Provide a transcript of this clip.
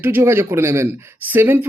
একটু যোগাযোগ করে নেবেন। 7।